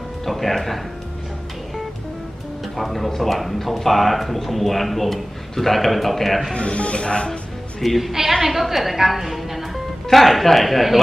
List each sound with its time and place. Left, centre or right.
0.2 s speech: centre
2.8 s a man's voice: centre
6.5 s speech: left
7.8 s a man's voice: centre